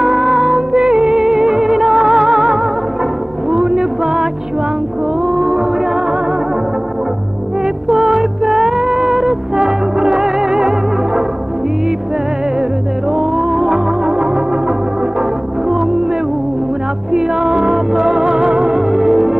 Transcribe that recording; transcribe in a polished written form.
Bambina, un bacio ancora e poi per sempre ti perderò come una fiaba.